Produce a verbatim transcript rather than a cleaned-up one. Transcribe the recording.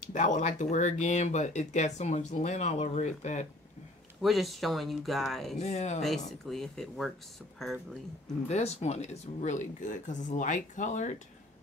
That I would like to wear again, but it got so much lint all over it that we're just showing you guys yeah. basically if it works superbly. This one is really good because it's light colored.